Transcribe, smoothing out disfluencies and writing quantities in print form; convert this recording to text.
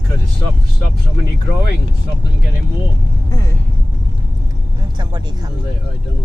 Because it stopped so many growing, stop them getting more. อืม Somebody come. I don't know.